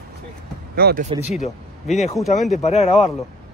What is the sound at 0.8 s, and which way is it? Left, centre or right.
Speech, right.